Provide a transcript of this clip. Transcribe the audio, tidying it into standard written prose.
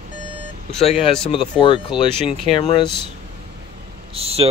Looks like it has some of the forward collision cameras. So